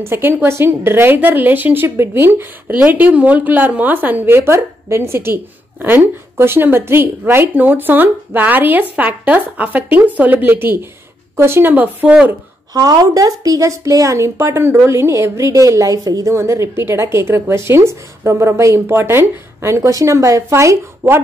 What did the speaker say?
Second question, derive the relationship between relative molecular mass and vapor density. And question number 3, write notes on various factors affecting solubility. Question number 4, how does pH play an important role in everyday life? இது வந்து ரிப்பீட்டடாக கேட்குற questions, ரொம்ப ரொம்ப important. And question number 5, what